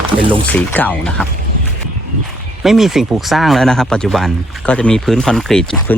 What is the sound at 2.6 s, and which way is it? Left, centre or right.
Speech, centre.